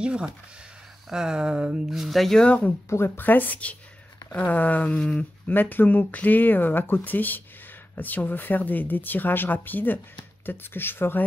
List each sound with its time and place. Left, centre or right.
0.0 s speech: right
1.9 s speech: centre
2.3 s speech: left
3.2 s speech: left
5.5 s speech: left